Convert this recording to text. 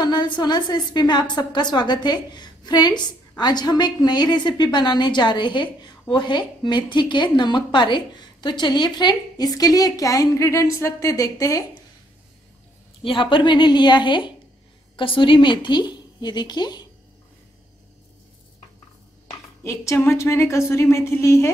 Sonal's recipe में आप सबका स्वागत है। फ्रेंड्स, आज हम एक नई रेसिपी बनाने जा रहे हैं, वो है मेथी के नमक पारे। तो चलिए फ्रेंड, इसके लिए क्या इंग्रेडिएंट्स लगते देखते हैं। यहाँ पर मैंने लिया है कसूरी मेथी, ये देखिए एक चम्मच मैंने कसूरी मेथी ली है।